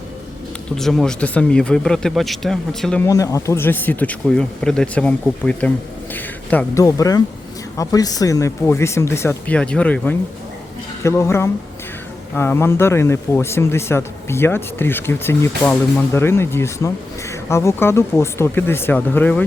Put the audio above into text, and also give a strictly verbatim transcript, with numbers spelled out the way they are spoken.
Тут же можете самі вибрати, бачите, оці лимони, а тут же сіточкою прийдеться вам купити. Так, добре. Апельсини по вісімдесят п'ять гривень кілограм. Мандарини по сімдесят п'ять, трішки в ціні впали мандарини, дійсно. Авокадо по сто п'ятдесят гривень.